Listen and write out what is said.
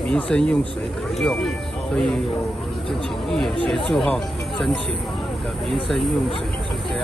民生用水可用，所以我们就请议员协助哈，申请我们的民生用水，是这样。